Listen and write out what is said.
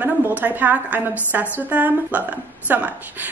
In a multi-pack. I'm obsessed with them. Love them so much.